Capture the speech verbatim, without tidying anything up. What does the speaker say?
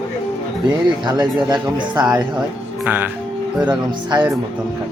বেরি খালে যেরকম ছাই হয়, হ্যাঁ, ওই রকম ছাইয়ের মতন।